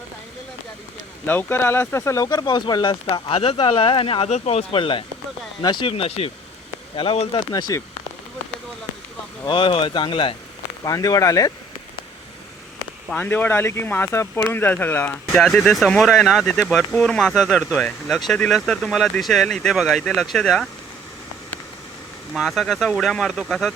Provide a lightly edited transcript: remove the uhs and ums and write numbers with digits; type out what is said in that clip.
लवकर आला असता तर लवकर पाऊस पडला असता. आजच आलाय आणि आजच पाऊस पडलाय. नशीब, नशीब याला बोलतात, नशीब. होय, चांगला आहे. पांदिवड आलेत. पांदिवड आली की मासा पळून जाईल सगळा. त्या तिथे समोर आहे ना, तिथे भरपूर मासा चढतोय. लक्ष दिलंस तर तुम्हाला दिसेल. इथे बघा, इथे लक्ष द्या, मासा कसा उड्या मारतो, कसा.